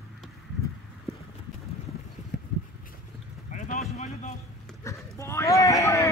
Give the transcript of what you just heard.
Vai addosso, vai addosso.